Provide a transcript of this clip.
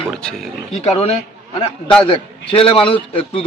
করছে এগুলো? কি কারণে? মানে দেখ, ছেলে মানুষ একটু।